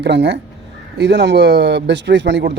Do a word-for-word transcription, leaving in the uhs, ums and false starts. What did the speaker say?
கேட்குறாங்க. இது நம்ம பெஸ்ட் ப்ரைஸ் பண்ணி கொடுத்து.